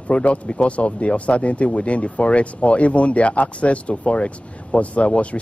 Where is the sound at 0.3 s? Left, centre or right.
Left.